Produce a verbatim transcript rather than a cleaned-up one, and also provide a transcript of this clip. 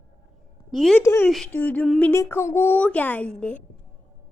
Niye değiştirdim? Mini Kago geldi.